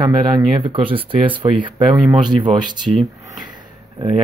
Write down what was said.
Kamera nie wykorzystuje swoich pełni możliwości.